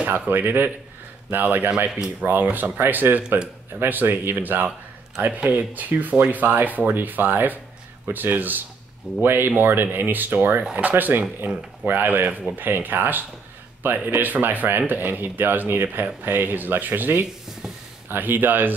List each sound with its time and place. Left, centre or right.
0.3 s speech: right
3.3 s speech: centre
3.8 s speech: right